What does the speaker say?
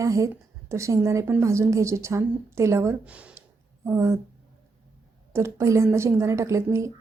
आहेत, तर शेंगदाणे पण भाजून घ्यायचे छान तेलावर. तर पहिल्यांदा शेंगदाणे टाकलेत मी.